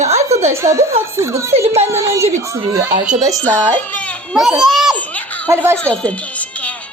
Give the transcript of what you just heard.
Arkadaşlar, bu haksızlık. Selim benden önce bitiriyor. Arkadaşlar. Bakın. Hadi başla Selim.